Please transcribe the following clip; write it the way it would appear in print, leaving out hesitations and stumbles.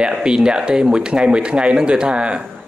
នាក់ពីរនាក់ទេមួយថ្ងៃមួយថ្ងៃហ្នឹងគឺថា។